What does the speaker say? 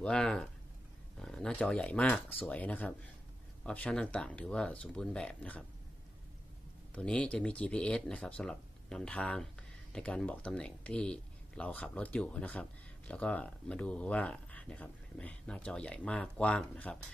ว่า หน้าจอใหญ่มากสวยนะครับ ออปชันต่างๆ ถือว่าสมบูรณ์แบบนะครับ ตัวนี้จะมี GPS นะครับสำหรับนำทางในการบอกตำแหน่งที่เราขับรถอยู่นะครับ แล้วก็มาดูว่านะครับเห็นไหมหน้าจอใหญ่มากกว้างนะครับ